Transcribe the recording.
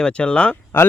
வச்சிடலாம்.